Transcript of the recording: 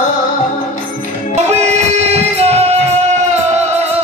(no speech)